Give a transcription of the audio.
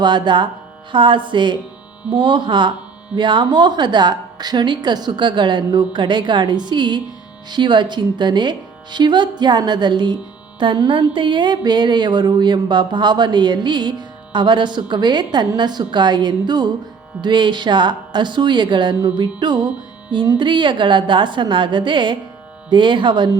ವಾದ ಆಸೆ, ಮೋಹ, ವ್ಯಾಮೋಹದ ಕ್ಷಣಿಕ ಸುಖಗಳನ್ನು ಕಡೆಗಾಣಿಸಿ ಶಿವಚಿಂತನೆ, ಶಿವಧ್ಯಾನದಲ್ಲಿ ತನ್ನಂತೆಯೇ ಬೇರೆಯವರು ಎಂಬ ಭಾವನೆಯಲ್ಲಿ ಅವರ ಸುಖವೇ ತನ್ನ ಸುಖ ಎಂದು ದ್ವೇಷ ಅಸೂಯೆಗಳನ್ನು ಬಿಟ್ಟು ಇಂದ್ರಿಯಗಳ ದಾಸನಾಗದೆ ದೇಹವನ್ನು.